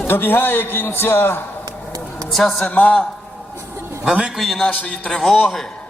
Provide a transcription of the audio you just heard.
Добігає кінця ця зима великої нашої тривоги.